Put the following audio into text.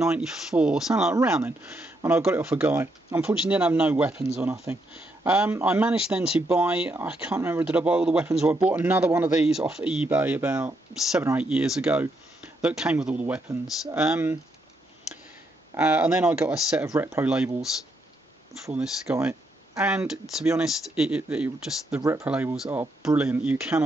94, something like around then. And I got it off a guy. Unfortunately, I didn't have no weapons or nothing. I managed then to buy, I can't remember, did I buy all the weapons, or I bought another one of these off eBay about 7 or 8 years ago that came with all the weapons. And then I got a set of Reprolabels for this guy. And to be honest, just the Reprolabels are brilliant.